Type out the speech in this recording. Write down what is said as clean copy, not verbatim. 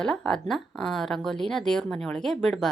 ಅದನ್ನ ರಂಗೋಲಿನ ದೇವ್ರ ಮನೆಯೊಳಗೆ ಬಿಡಬಾರ್ದು.